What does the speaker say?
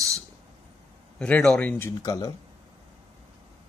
Red orange in color.